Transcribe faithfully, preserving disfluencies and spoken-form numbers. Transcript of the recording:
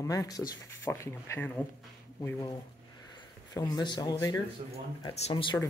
Max is fucking a panel. We will film this elevator at some sort of